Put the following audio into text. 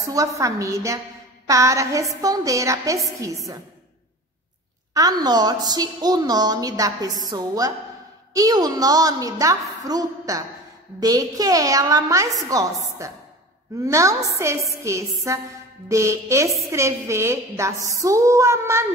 Sua família para responder à pesquisa. Anote o nome da pessoa e o nome da fruta de que ela mais gosta. Não se esqueça de escrever da sua maneira.